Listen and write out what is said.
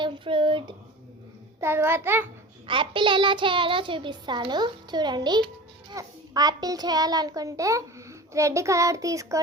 Fruit. తర్వాత Apple ఎలా చేయాలో చూపిస్తాను చూడండి. యాపిల్ చేయాలనుకుంటే రెడ్ కలర్.